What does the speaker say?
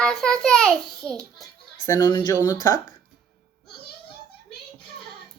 Saçı eksik. Sen önce onu tak.